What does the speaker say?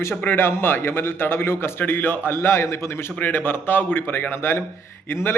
നിമിഷപ്രിയയുടെ അമ്മ യമനിൽ തടവിലോ കസ്റ്റഡിയിലോ അല്ല എന്നിപ്പോൾ നിമിഷപ്രിയയുടെ ഭർത്താവ് കൂടി പറയുകയാണ്. എന്തായാലും ഇന്നലെ